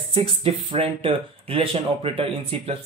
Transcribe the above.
Six different relation operator in C++.